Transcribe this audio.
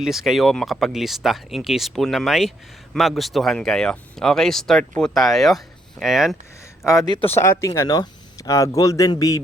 Kayo makapaglista in case po na may magustuhan kayo. Okay, start po tayo. Ayan. Dito sa ating golden baby.